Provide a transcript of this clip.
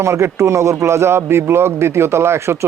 Market 2, Nagar plaza, B block, দ্বিতীয় তলা, 100।